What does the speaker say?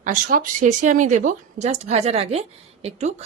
আর সব শেষে আমি দেব জাস্ট ভাজার আগে একটু।